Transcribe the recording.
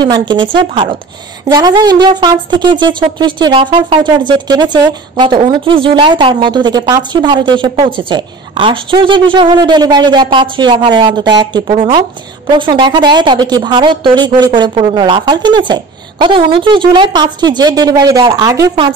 বিমান কিনেছে ভারত। জানা যায়, ইন্ডিয়া ফ্রান্স থেকে যে 36টি Rafale fighter jet কিনেছে গত 29 জুলাই, তার মধ্য থেকে 5টি ভারতে এসে পৌঁছেছে। আশ্চর্যের বিষয় হলো, ডেলিভারি দেওয়া 5টি রাফালের অন্তত একটি পুরনো। প্রশ্ন দেখা দেয়, তবে কি ভারত তড়িঘড়ি করে পুরনো রাফাল কিনেছে? গত 29 জুলাই 5টি জেট ডেলিভারি দেওয়ার আগে ফ্রান্স